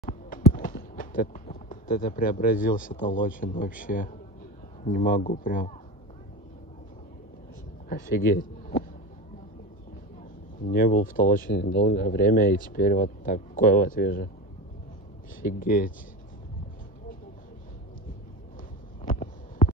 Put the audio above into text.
Это преобразился Толочин вообще. Не могу прям. Офигеть. Не был в Толочине долгое время, и теперь вот такой вот вижу. Офигеть.